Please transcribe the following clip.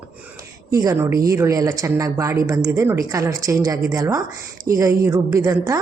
ಈಗ ನೋಡಿ, ಈರುಳ್ಳಿ ಎಲ್ಲ ಚೆನ್ನಾಗಿ ಬಾಡಿ ಬಂದಿದೆ. ನೋಡಿ, ಕಲರ್ ಚೇಂಜ್ ಆಗಿದೆ ಅಲ್ವಾ? ಈಗ ಈ ರುಬ್ಬಿದಂಥ.